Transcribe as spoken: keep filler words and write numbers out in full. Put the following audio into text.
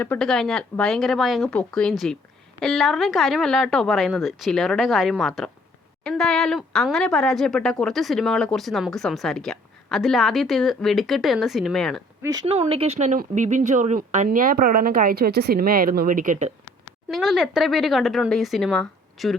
പ്പെട്ട് കഴിഞ്ഞാൽ ഭയങ്കരമായി അങ്ങ് പൊക്കുകയും ചെയ്യും. എല്ലാവരുടെയും കാര്യമല്ല കേട്ടോ പറയുന്നത്, ചിലരുടെ കാര്യം മാത്രം. എന്തായാലും അങ്ങനെ പരാജയപ്പെട്ട കുറച്ച് സിനിമകളെക്കുറിച്ച് നമുക്ക് സംസാരിക്കാം. അതിലാദ്യത്തേത് വെടിക്കെട്ട് എന്ന സിനിമയാണ്. വിഷ്ണു ഉണ്ണികൃഷ്ണനും ബിബിൻ ജോർജും അന്യായ പ്രകടനം കാഴ്ചവെച്ച സിനിമയായിരുന്നു വെടിക്കെട്ട്. നിങ്ങളിൽ എത്ര പേര് കണ്ടിട്ടുണ്ട് ഈ സിനിമ? ചുരുക്കം.